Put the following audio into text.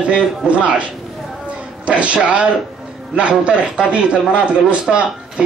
2012 تحت شعار نحو طرح قضية المناطق الوسطى في.